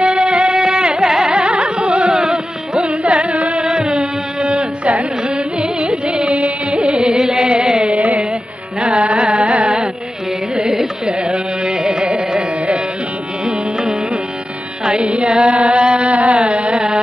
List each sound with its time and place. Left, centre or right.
0.0 s music of bollywood: right
0.6 s carnatic music: right
1.3 s carnatic music: right
3.6 s a sound: right
5.3 s music: right
7.2 s carnatic music: right
7.9 s carnatic music: right
8.9 s carnatic music: right
11.3 s carnatic music: right
15.0 s music: right
15.5 s a sound: right